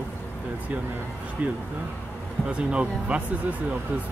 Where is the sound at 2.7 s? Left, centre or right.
Right.